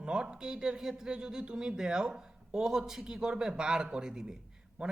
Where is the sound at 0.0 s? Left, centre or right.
Centre.